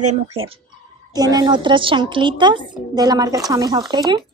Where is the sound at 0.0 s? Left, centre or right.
Centre.